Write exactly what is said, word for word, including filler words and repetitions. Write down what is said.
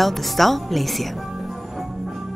The Star, Malaysia.